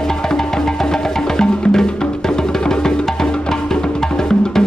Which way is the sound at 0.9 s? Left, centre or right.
Left.